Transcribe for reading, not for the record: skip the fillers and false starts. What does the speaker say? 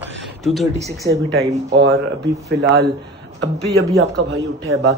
2:36 है अभी टाइम और अभी फ़िलहाल अभी अभी आपका भाई उठा है।